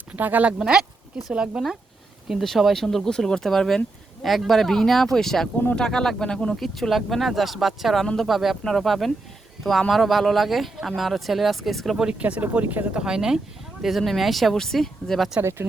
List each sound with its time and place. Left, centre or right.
0.1 s speech: right
0.6 s speech: centre
2.4 s speech: centre
6.6 s speech: centre
12.2 s speech: right
12.9 s speech: centre
13.8 s speech: centre